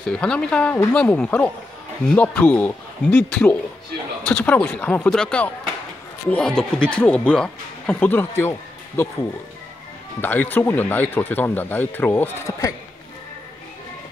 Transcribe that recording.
하나입니다. 우리만 보면 바로 너프 니트로 채취판하고 있습니다. 한번 보도록 할까요? 우와, 너프 니트로가 뭐야? 한번 보도록 할게요. 너프 나이트로군요. 나이트로, 죄송합니다. 나이트로 starter pack.